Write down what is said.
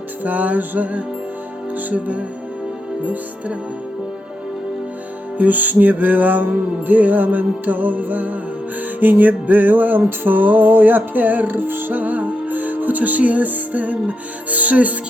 Twarze, krzywe lustra. Już nie byłam diamentowa i nie byłam twoja pierwsza, chociaż jestem z wszystkich.